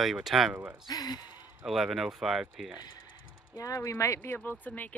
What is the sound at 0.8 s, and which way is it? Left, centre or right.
Speech, left.